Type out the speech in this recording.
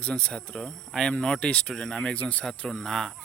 একজন ছাত্র। I am not a student, আমি একজন ছাত্র না।